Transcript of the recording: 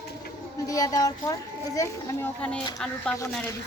দিয়ে দেওয়ার পর এই যে আমি ওখানে আলুর পাপড় নেড়ে দিচ্ছি।